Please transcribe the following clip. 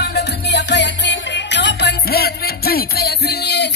One, two, three.